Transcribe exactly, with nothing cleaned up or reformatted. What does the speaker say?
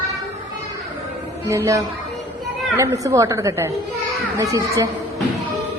ഇല്ലല്ലോ. അല്ല, miss photo എടുക്കട്ടെ? എന്നാ ചിരിച്ചേ.